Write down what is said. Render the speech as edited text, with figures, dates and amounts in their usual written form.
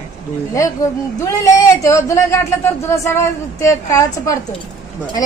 लय धुळी लय येते हो. धुणं घातलं तर धुणं सगळं ते काळाच पडतोय. आणि.